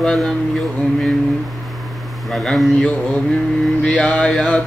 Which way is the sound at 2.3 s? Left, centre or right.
Centre.